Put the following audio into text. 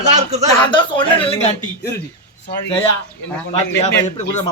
நான் தான் சொன்னேன் இல்லைங்க ஆண்டி. இருடி. ஜெயா, பாத்தியா, எப்படி கூட.